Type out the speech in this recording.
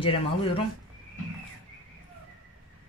Tencereme alıyorum.